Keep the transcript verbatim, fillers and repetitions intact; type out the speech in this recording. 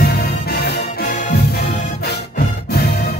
(no speech)